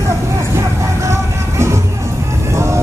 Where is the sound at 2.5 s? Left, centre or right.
Right.